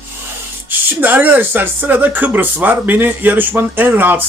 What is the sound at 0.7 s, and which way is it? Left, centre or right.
Speech, right.